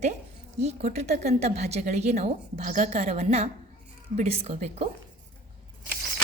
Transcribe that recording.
ಈ ಕೊಟ್ಟಿರ್ತಕ್ಕಂಥ ಭಾಜ್ಯಗಳಿಗೆ ನಾವು ಭಾಗಾಕಾರವನ್ನು ಬಿಡಿಸ್ಕೋಬೇಕು.